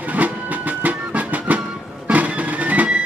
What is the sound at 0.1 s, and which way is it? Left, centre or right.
Music, right.